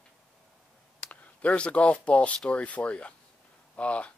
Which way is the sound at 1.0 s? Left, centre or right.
Left.